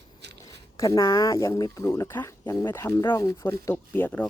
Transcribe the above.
คะน้ายังไม่ปลูกนะคะ ยังไม่ทำร่องฝนตกเปียกร่อง